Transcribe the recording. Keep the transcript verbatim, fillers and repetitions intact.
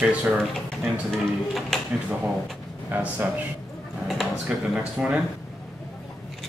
Spacer into the into the hole as such. All right, now let's get the next one in.